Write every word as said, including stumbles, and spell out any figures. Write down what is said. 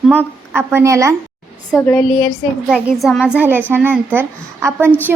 मग आपण याला सगळे लेयर्स एक जागी जमा झाल्याच्या नंतर आपण.